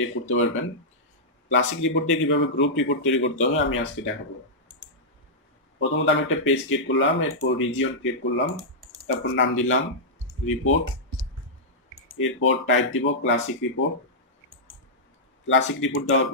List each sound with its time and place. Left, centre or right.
0.0 s speech: left
5.8 s speech: left
12.2 s speech: left
15.4 s speech: left